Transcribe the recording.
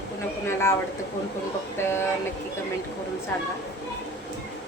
कुणाकुणाला आवडतं, कोण कोण बघतं, नक्की कमेंट करून सांगा.